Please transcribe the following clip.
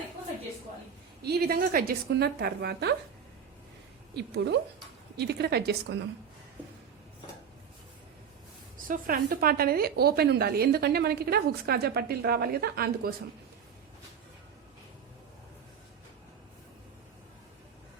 ఎక్కువ కట్ చేసుకోవాలి. ఈ విధంగా కట్ చేసుకున్న తర్వాత ఇప్పుడు ఇది ఇక్కడ కట్ చేసుకుందాం. So front part అనేది ఓపెన్ ఉండాలి, ఎందుకంటే మనకి ఇక్కడ హుక్స్ కాజా పట్టీలు రావాలి కదా, అందుకోసం.